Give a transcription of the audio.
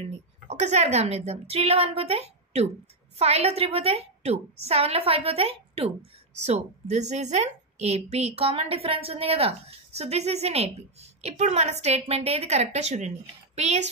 ఒకసారి గమనిద్దాం. 3లో 1 పోతే 2, 5లో 3 పోతే 2, 7లో 5 పోతే 2. So this is an AP. Common difference ఉంది కదా, so this is in AP. ఇప్పుడు మన స్టేట్మెంట్ ఏది కరెక్టో చూడండి. పిఎస్.